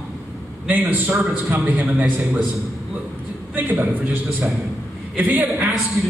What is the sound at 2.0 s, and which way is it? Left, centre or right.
Speech, centre.